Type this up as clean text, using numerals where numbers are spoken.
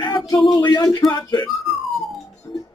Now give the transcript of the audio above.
Absolutely unconscious.